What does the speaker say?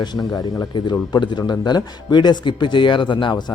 കാര്യങ്ങളൊക്കെ ഇതിൽ ഉൾപ്പെടുത്തിയിട്ടുണ്ട്. എന്തായാലും വീഡിയോ സ്കിപ്പ് ചെയ്യാതെ തന്നെ അവസാനം.